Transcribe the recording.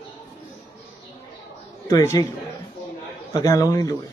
တွေ့ချိတ်လိုတယ်ပကံလုံးလေးလိုတယ်။